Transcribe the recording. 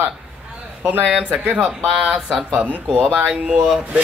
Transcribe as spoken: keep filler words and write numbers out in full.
Hôm nay em sẽ kết hợp ba sản phẩm của ba anh mua bên.